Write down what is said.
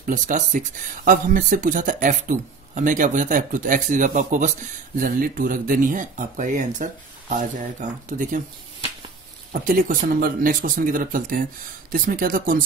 Plus का 6। अब हमें इससे पूछा था f2, हमें क्या पूछा था f2, तो x की जगह पर आपको बस जनरली 2 रख देनी है, आपका ये आंसर आ जाएगा। तो देखिए अब चलिए question number next question की तरफ चलते हैं। तो इसमें क्या था, कौन